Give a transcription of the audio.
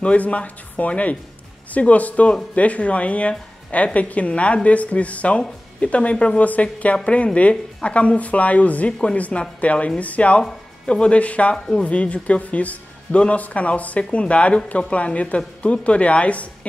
no smartphone aí. Se gostou, deixa o joinha, app aqui na descrição e também para você que quer aprender a camuflar os ícones na tela inicial, eu vou deixar o vídeo que eu fiz do nosso canal secundário, que é o Planeta Tutoriais,